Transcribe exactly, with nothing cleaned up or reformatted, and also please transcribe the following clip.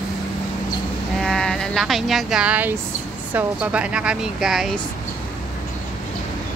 Ayan, ang laki niya, guys. So, baba na kami, guys.